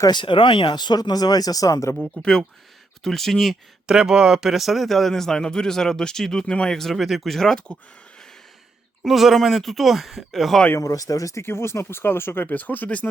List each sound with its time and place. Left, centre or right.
0.9 s speech: left
2.1 s a man's voice: centre
3.8 s a man's voice: centre
9.0 s a man's voice: centre
10.8 s speech: left
11.4 s speech: left